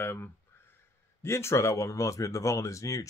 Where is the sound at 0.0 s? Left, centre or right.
Left.